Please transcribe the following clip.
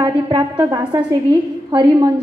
उपाधि प्राप्त भाषासेवी हरिमञ्जु।